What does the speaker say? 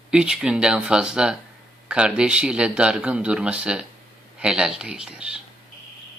3 günden fazla kardeşiyle dargın durması helal değildir.